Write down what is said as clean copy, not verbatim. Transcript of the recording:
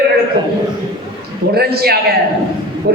தொடர்ச்சியாக.